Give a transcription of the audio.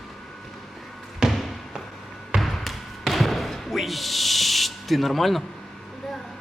Ой, ти нормально? Да.